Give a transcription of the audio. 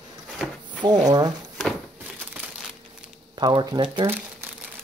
4 power connector.